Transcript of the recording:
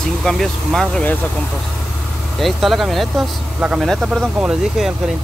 5 cambios más reversa, compas. Y ahí está la camioneta, perdón, como les dije, el